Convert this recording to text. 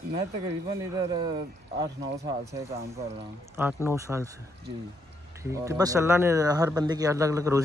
मैं तकरीबन इधर 8-9 साल से काम कर रहा हूँ। 8-9 साल से? जी। ठीक है, बस अल्लाह ने हर बंदे की अलग अलग रोजी।